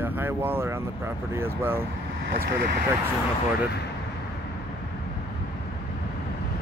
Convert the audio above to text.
A high wall around the property as well, as for the protection afforded.